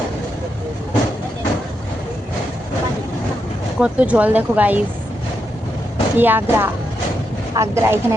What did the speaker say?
কত জল দেখো গাইস। এই আগ্রা, আগ্রা এখানে।